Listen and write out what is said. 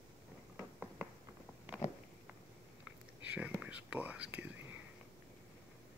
Shampoo's boss, Kizzy.